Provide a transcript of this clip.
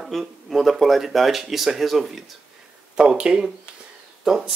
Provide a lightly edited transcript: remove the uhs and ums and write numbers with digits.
Muda a polaridade, isso é resolvido. Tá ok? Então,